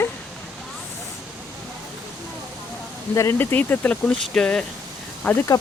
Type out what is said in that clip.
இந்த ரெண்டு தீர்த்தத்தில் குளிச்சுட்டு.